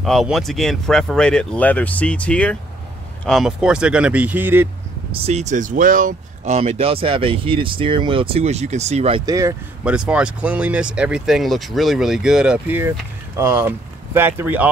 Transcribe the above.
Once again, perforated leather seats here. Of course, they're going to be heated seats as well. It does have a heated steering wheel too, as you can see right there. But as far as cleanliness, everything looks really, really good up here. Factory